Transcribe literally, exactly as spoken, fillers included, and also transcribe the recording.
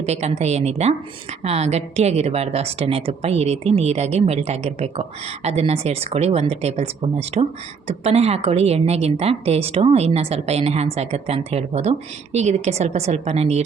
ಬೇಕಂತ ಏನಿಲ್ಲ, ಗಟ್ಟಿಯಾಗಿರಬಾರ್ದು ಅಷ್ಟೇ. ತುಪ್ಪ ಈ ರೀತಿ ನೀರಾಗಿ ಮೆಲ್ಟ್ ಆಗಿರಬೇಕು. ಅದನ್ನು ಸೇರಿಸ್ಕೊಳ್ಳಿ. ಒಂದು ಟೇಬಲ್ ಸ್ಪೂನಷ್ಟು ತುಪ್ಪನೇ ಹಾಕ್ಕೊಳ್ಳಿ, ಎಣ್ಣೆಗಿಂತ ಟೇಸ್ಟು ಇನ್ನೂ ಸ್ವಲ್ಪ ಎನ್ಹ್ಯಾನ್ಸ್ ಆಗುತ್ತೆ ಅಂತ ಹೇಳ್ಬೋದು. ಈಗ ಇದಕ್ಕೆ ಸ್ವಲ್ಪ ಸ್ವಲ್ಪನೇ ನೀರು.